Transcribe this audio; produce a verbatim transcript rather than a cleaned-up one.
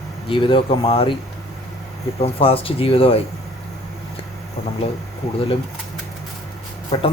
ജീവിതമൊക്കെ മാറി ഇപ്പം ഫാസ്റ്റ് ജീവിതമായി. അപ്പോൾ നമ്മൾ കൂടുതലും പെട്ടെന്ന്.